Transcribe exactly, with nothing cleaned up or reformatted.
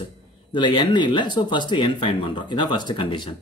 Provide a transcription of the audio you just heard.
இதில் என் இல்லை, so first n find பண்ணுறோம். இதான் ஃபர்ஸ்ட் கண்டிஷன்.